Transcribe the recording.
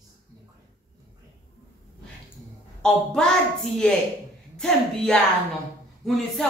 Ɔbaa deɛ, tɛm biara no, hunu sɛ.